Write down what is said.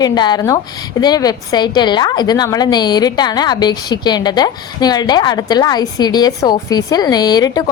ഉണ്ടായിരുന്നു. ഇതിന് വെബ്സൈറ്റ് അല്ല, ഇത് നമ്മൾ നേരിട്ടാണ് അപേക്ഷിക്കേണ്ടത്. നിങ്ങളുടെ അടുത്തുള്ള ICDS ഓഫീസിൽ നേരിട്ട്.